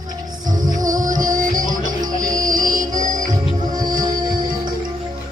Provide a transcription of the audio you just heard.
சோதனை.